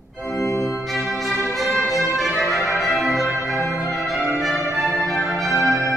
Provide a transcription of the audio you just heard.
(no speech)